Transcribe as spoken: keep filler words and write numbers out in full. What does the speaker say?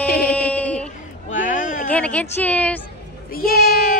Wow. Again, again, cheers. Yay!